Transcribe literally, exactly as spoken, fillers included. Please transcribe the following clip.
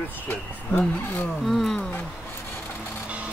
Christians, ne? Mm.